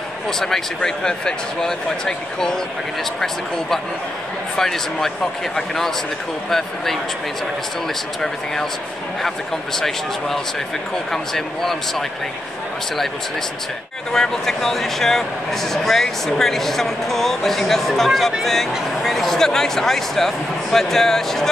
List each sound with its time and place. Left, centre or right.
0.8 s speech: centre
4.6 s speech: centre
9.8 s speech: centre
14.1 s speech: centre